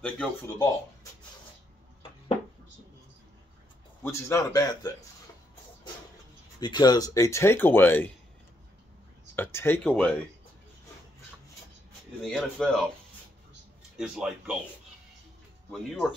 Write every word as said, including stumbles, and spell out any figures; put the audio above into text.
that go for the ball, which is not a bad thing, because a takeaway, a takeaway in the N F L is like gold. When you are